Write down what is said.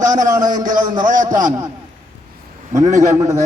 വാഗ്ദാനമാണ് എങ്കിൽ അത് നിറവേറ്റാൻ മുന്നണി ഗവൺമെന്റ്.